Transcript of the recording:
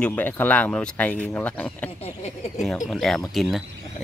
อยู่ไปข้างล่างมันเอาชัยกินข้างล่าง นี่ครับมันแอบมากินนะ